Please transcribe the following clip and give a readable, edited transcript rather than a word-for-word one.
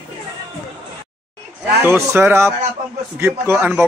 तो सर आप गिफ्ट को अनबॉक्स।